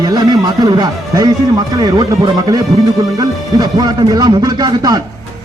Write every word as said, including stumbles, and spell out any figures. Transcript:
எல்லாமே மக்களுக்கு தான். தயவு செய்து மக்களை, ரோட்ல போற மக்களே புரிந்து கொள்ளுங்கள். இந்த போராட்டம் எல்லாம் உங்களுக்காகத்தான்.